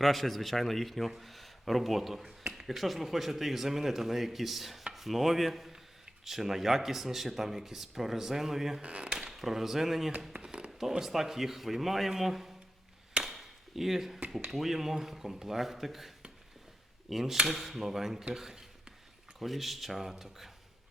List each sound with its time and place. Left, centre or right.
0.0 s a man's voice: centre
8.8 s speech: right
9.1 s speech: centre
10.3 s a sound: centre
10.7 s a sound: centre
11.0 s a man's voice: centre
13.2 s chop: centre
14.5 s a man's voice: centre
18.3 s a sound: centre
19.4 s a man's voice: centre